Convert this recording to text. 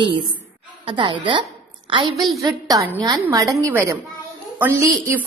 അതായത് I will return, ഞാൻ മടങ്ങി വരും, ഓൺലി if.